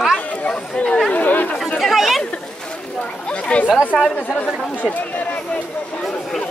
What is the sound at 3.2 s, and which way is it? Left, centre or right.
Speech, left.